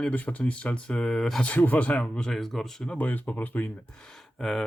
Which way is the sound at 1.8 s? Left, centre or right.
Left.